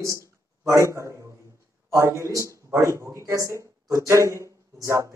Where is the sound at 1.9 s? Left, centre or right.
Right.